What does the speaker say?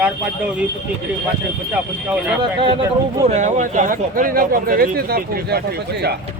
4, 5, 10, 20, 25, 30, 35, 50, 55, 60, 70, 75, 90, 1100, 5, 10, 15, 20, 25, 30, 35, 50.